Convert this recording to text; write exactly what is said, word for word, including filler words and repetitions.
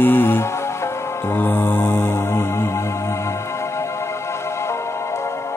Alone.